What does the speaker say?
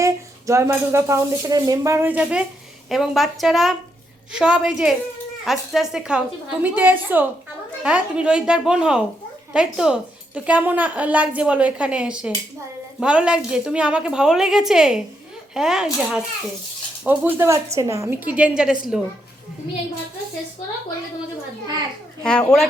জয় মা দুর্গা ফাউন্ডেশনের মেম্বার হয়ে যাবে। এবং বাচ্চারা সব এই যে আস্তে আস্তে খাও। তুমি তো এসছো, হ্যাঁ, তুমি রোহিতদার বোন হও, তাই তো? তো কেমন লাগছে বলো এখানে এসে? ভালো লাগছে? তুমি আমাকে ভালো লেগেছে? হ্যাঁ, এই যে হাসছে, ও বুঝতে পারছে না আমি কি ডেঞ্জারাস লোক। তুমি এই ভাতটা শেষ করো, করলে তোমাকে ভাত দেবো। হ্যাঁ, ওরা।